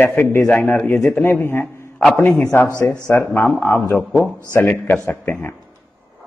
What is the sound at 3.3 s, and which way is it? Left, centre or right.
Speech, centre.